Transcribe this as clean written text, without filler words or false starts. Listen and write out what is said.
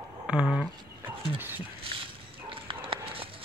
Let me see.